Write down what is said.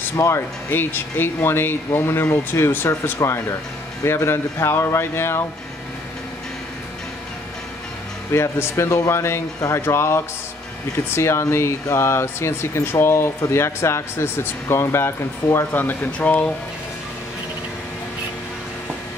Smart H818 Roman numeral 2 surface grinder. We have it under power right now. We have the spindle running, the hydraulics. You can see on the CNC control for the x-axis, it's going back and forth on the control.